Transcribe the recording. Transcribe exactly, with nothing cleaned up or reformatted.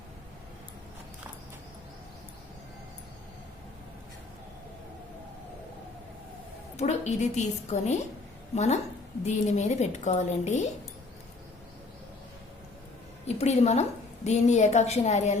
ఇప్పుడు ఇది తీసుకొని మనం దీని మీద పెట్టుకోవాలండి. ఇప్పుడు ఇది మనం దీన్ని ఏకాక్షి నారియాల.